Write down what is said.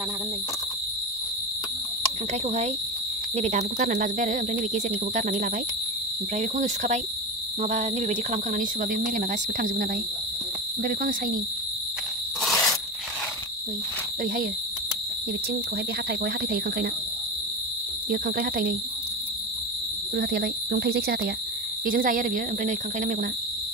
लानो हागोन। नै खांख्राइखौहाय नैबे दाबुखौ गारनानै लाजोब्बाय आरो ओमफ्राय नैबे गेजेरनिखौबो गारनानै लाबाय। ओमफ्राय बेखौ आङो सुखाबाय, नङाबा नैबे बायदि खालामखांनानै सुबा बे मेलेमा गासिबो थांजोबो नालाय। ओमफ्राय बेखौ आङो सायनि ओरै हायो नैबे थिंखौहाय, बे हाथाइखौहाय, हाथाइ थायो खांख्राइना, बेयो खांख्राइ हाथाइ नै बोरो हाथाइयालाय बेयावनो थायो, जायखिजाया हाथाइया बेजों जायो आरो बियो। ओमफ्राय नै खांख्राइना मेगना।